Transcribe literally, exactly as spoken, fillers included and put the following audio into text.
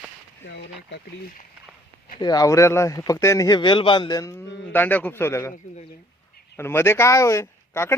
आवरा, काकडी. हे आवऱ्याला हे फक्त यांनी हे वेल बांधले आणि दांड्या खूप सोडल्या का? आणि मध्ये काय होय, काकड्या?